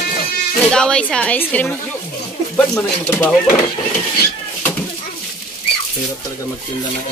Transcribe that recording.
Nag-away sa ice cream. Ba't man ang imong trabaho ba? Hirap talaga magtinda ng